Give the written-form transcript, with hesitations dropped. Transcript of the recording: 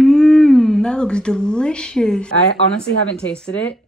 That looks delicious. I honestly haven't tasted it.